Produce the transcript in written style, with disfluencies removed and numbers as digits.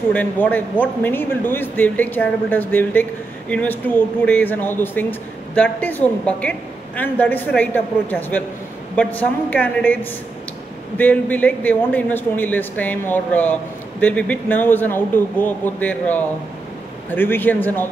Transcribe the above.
Student, what many will do is they will take charitable trust, they will take invest 2 or 2 days and all those things. That is one bucket, and that is the right approach as well. But some candidates, they'll be like, they want to invest only less time, or they'll be a bit nervous on how to go about their revisions and all.